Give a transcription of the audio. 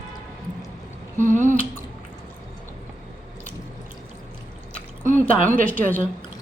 দারুণ টেস্টি হয়েছে।